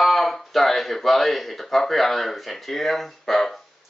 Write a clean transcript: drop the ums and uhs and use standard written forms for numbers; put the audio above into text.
Sorry, his brother, he's a puppy. I don't know if you can see him, but.